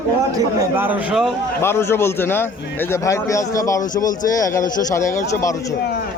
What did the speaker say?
ঠিক নেই, 1200। 1200 বলছে না? এই যে ভাই পেঁয়াজটা 1200 বলছে, 1100, 1150, 1200।